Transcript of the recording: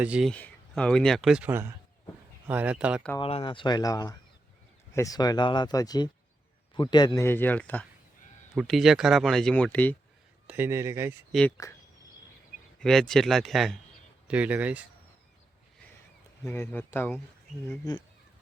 હજી હવે નીકળ્યું જ, પણ અરે તડકાવાળા ના સોયલાવાળા. એ સોયલાવાળા તો હજી ફૂટ્યા જ નહીં, હજી અડતા ફૂટી જાય ખરા, પણ હજી મોટી થઈ નહીં. એટલે ગાઈસ, એક વેજ જેટલા થયા, જોઈ લે ગાઈસ. ગાઈસ, બતાવું.